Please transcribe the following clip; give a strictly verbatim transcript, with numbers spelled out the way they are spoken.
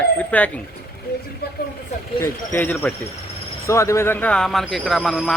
With packing. కేజీలు పక్క ఉంటుంది సార్. కేజీలు బట్టి. సో అదేవిధంగా మనకి ఇక్కడ మనం.